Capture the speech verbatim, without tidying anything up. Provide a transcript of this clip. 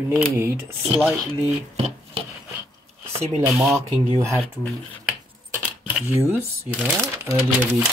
Need slightly similar marking you have to use, you know, earlier we